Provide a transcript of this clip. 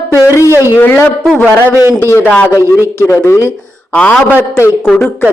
பெரிய இழப்பு வரவேண்டியதாக இருக்கிறது. ஆபத்தை கொடுக்க.